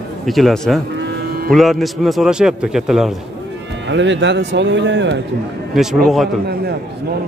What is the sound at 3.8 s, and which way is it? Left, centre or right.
Speech, right.